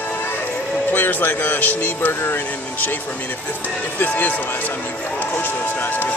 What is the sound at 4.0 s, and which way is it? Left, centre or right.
Speech, left.